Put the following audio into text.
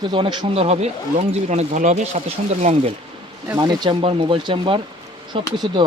অনেক সুন্দর হবে, লংজিভিটি অনেক ভালো হবে, সাথে সুন্দর long belt, money chamber, mobile chamber সব কিছু দেওয়া।